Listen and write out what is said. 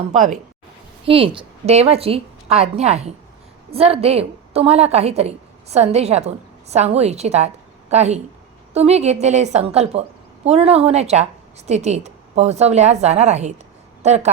संपावे हीच देवाची आज्ञा आहे. जर देव तुम्हाला काहीतरी संदेशातून सांगू इच्छितात, काही तुम्ही घेतलेले संकल्प पूर्ण होण्याच्या स्थितीत पोहोचवल्या जाणार आहेत, तर.